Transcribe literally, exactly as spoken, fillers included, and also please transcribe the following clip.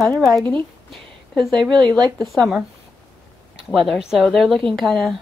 Kind of raggedy because they really like the summer weather, so they're looking kind of.